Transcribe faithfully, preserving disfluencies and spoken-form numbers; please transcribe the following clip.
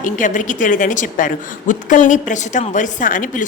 ఇంకెవరికీ తెలియదని చెప్పారు. ఉత్కల్ని ప్రస్తుతం ఒరిస్సా అని పిలుస్తారు.